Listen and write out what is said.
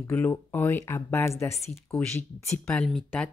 Glow Oil à base d'acide kojique dipalmitate.